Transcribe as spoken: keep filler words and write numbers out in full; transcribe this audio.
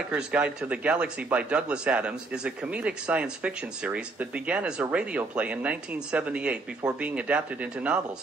Hitchhiker's Guide to the Galaxy by Douglas Adams is a comedic science fiction series that began as a radio play in nineteen seventy-eight before being adapted into novels.